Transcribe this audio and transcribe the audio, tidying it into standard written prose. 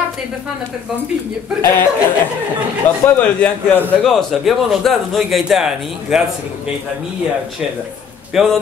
Parte Befana per bambini. Ma poi voglio dire anche un'altra cosa, abbiamo notato noi gaetani, grazie per Gaeta Mia, eccetera, abbiamo notato